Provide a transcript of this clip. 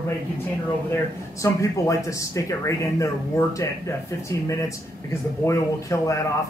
Container over there. Some people like to stick it right in their wort at 15 minutes because the boil will kill that off.